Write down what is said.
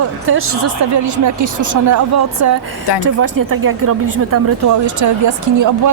Też zostawialiśmy jakieś suszone owoce, czy właśnie tak jak robiliśmy tam rytuał jeszcze w jaskini.